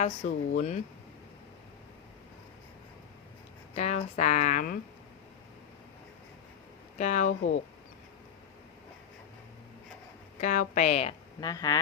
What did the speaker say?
90 93 96 98 นะคะ